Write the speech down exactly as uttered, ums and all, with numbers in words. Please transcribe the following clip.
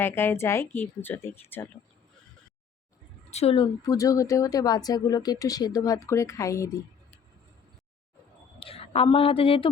জায়গায় যাই, গিয়ে পুজো দেখি, চলো। চলুন, পুজো হতে হতে বাচ্চাগুলোকে একটু সেদ্ধ ভাত করে খাইয়ে দিই। আমার হাতে যেহেতু।